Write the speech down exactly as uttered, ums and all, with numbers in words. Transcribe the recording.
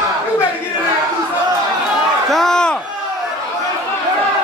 You better get in there and do something. Stop.